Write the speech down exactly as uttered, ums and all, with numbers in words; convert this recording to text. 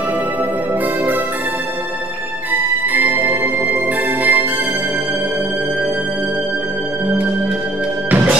(no speech)